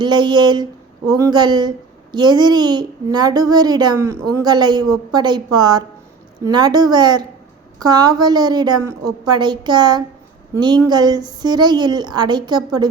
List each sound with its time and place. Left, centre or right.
0.0 s a woman's voice: centre